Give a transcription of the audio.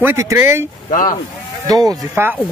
53 12.